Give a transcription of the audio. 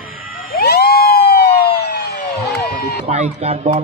Dimainkan bola.